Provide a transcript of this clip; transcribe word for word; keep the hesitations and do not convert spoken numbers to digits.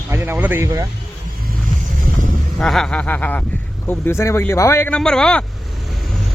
माझी नवला ही बघा. हा हा हा हा हा खूप दिवसांनी बघितली भावा. एक नंबर भावा.